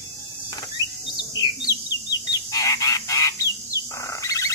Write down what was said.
(no speech)